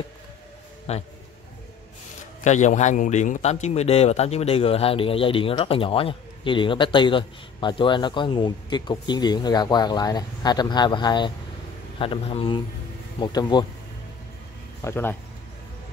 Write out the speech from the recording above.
Này. Cái dòng hai nguồn điện 890D và 890DG, hai nguồn điện là dây điện nó rất là nhỏ nha, dây điện nó betty thôi, mà chỗ em nó có nguồn cái cục chuyển điện nó gạt qua gạt lại này, 220 và 220 100V ở chỗ này.